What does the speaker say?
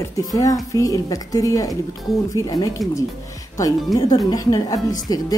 ارتفاع في البكتيريا اللي بتكون في الأماكن دي. طيب نقدر ان إحنا قبل استخدام.